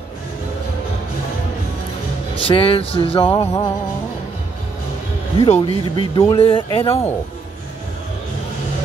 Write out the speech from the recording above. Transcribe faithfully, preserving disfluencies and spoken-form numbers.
Chances are you don't need to be doing it at all.